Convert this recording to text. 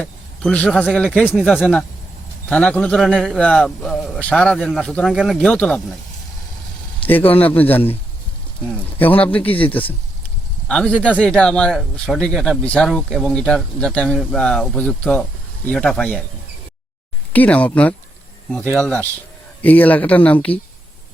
পুলিশের কাছে গেলে কেস নিতেছে না, থানা কোনো ধরনের সাহারা দেন না, সুতরাং কেন গিয়েও তো লাভ নাই। এই কারণে আপনি যাননি। এখন আপনি কি যেতেছেন? আমি যেটা এটা আমার সঠিক একটা বিচার হোক এবং এটার যাতে আমি উপযুক্ত ইয়েটা পাই আর কি। কি নাম আপনার? মতিলাল দাস। এই এলাকাটার নাম কি?